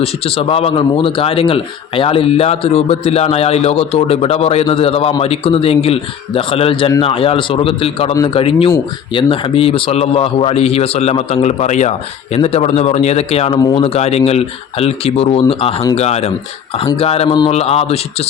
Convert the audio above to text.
ദുഷിച്ച സ്വഭാവങ്ങൾ, മൂന്ന് കാര്യങ്ങൾ അയാളില്ലാത്ത രൂപത്തിലാണ് അയാൾ ഈ ലോകത്തോട് വിട പറയുന്നത് അഥവാ മരിക്കുന്നത് എങ്കിൽ ദഖലൽ ജന്ന, അയാൾ സ്വർഗത്തിൽ കടന്നു കഴിഞ്ഞു എന്ന് ഹബീബ് സല്ലല്ലാഹു അലൈഹി വസല്ലമ തങ്ങൾ പറയുക. എന്നിട്ട് അവിടുന്ന് പറഞ്ഞു, ഏതൊക്കെയാണ് മൂന്ന് കാര്യങ്ങൾ? അൽ കിബറു, ഒന്ന് അഹങ്കാരം. അഹങ്കാരമെന്നുള്ള ആ ദുഷിച്ച